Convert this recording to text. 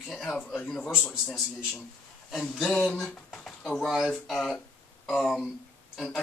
Can't have a universal instantiation and then arrive at an